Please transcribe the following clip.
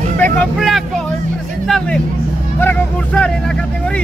Me complazco en presentarles para concursar en la categoría.